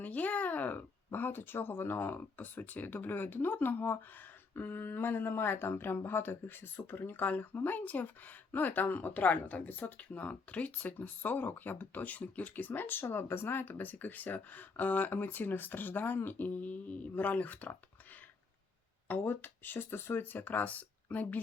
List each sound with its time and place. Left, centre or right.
0.0 s speech: left
19.2 s speech: left